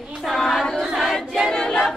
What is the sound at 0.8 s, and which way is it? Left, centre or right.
Choir, centre.